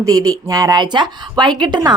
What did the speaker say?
തീയതി ഞായറാഴ്ച വൈകിട്ട്.